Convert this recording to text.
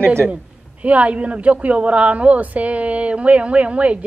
Nibyo. Hihaye ibintu byo kuyobora ahantu hose, nkwe nkwe nkwe.